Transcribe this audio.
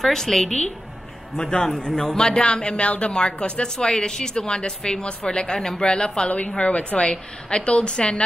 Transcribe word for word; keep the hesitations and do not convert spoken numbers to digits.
First Lady? Madame Imelda. Madame Imelda Marcos. That's why she's the one that's famous for like an umbrella following her. That's why I told Sen.